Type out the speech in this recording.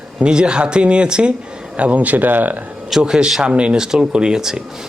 নিজের হাতেই নিয়েছি এবং সেটা চোখের সামনে ইনস্টল করিয়েছি।